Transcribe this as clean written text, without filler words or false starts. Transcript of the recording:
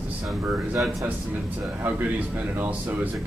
December. Is that a testament to how good he's been, and also is it